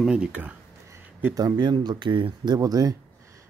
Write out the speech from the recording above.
América. Y también lo que debo de